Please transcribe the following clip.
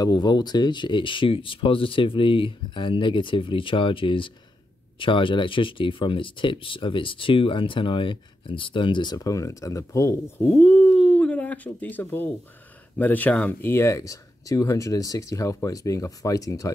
Double voltage. It shoots positively and negatively charge electricity from its tips of its two antennae and stuns its opponent. And the pull. Ooh, we got an actual decent pull. Medicham EX, 260 health points, being a fighting type.